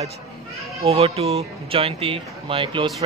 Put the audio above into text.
Over to Jayanti, my close friend.